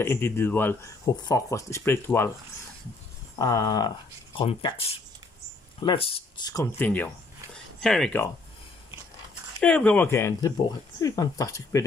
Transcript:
Individual who focus the spiritual context. Let's continue. Here we go. Here we go again. The book. Very fantastic.